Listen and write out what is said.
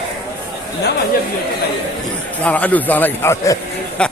နားမှာရက်ပြီးတော့တက်လိုက်ရတယ် စားတော့အဲ့လိုစားလိုက်တာပဲ။